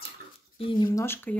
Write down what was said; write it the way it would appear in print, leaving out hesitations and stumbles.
И немножко я